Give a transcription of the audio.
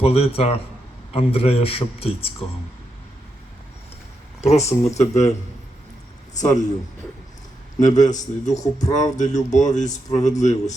Митрополита Андрея Шептицького. Просимо Тебе, Царю Небесний, Духу правди, любові і справедливості.